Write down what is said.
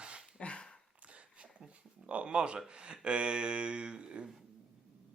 No, może.